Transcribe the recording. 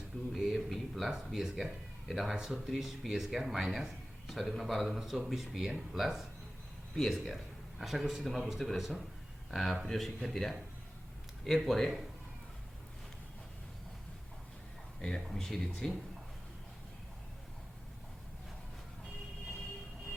2ab plus b square, এটা হয় 36 P square minus 6 দুগুণা 12 দুগুণা 24 PN plus P square. আশা করছি তোমরা বুঝতে পেরেছো প্রিয় শিক্ষার্থীরা। এরপরে এই মিশিয়ে দিচ্ছি।